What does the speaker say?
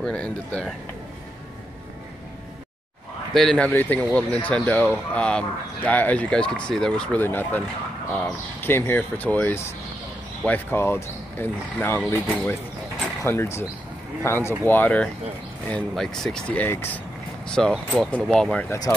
We're gonna end it there. They didn't have anything in World of Nintendo. As you guys can see, there was really nothing. Came here for toys. Wife called, and now I'm leaving with hundreds of pounds of water and like 60 eggs. So welcome to Walmart. That's how.